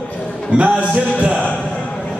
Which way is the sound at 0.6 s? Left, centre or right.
Right.